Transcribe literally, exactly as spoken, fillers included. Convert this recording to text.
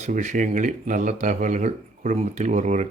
விஷயங்களில் நல்ல தகவல்கள் குடும்பத்தில் ஒருவருக்கு.